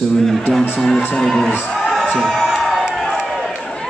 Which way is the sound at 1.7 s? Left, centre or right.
Centre.